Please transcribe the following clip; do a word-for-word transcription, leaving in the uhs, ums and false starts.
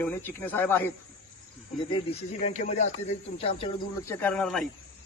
मेहुणे चिकणे साहेब आहेत, म्हणजे ते डीसीसी बँकेमध्ये असते, ते तुमच्या आमच्याकडे दुर्लक्ष करणार नाही.